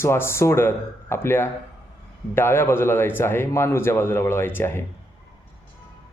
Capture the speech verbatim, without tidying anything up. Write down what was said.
श्वास सोडत आपल्या डाव्या बाजूला जायचं आहे, मान उजव्या बाजूला वळवायची आहे.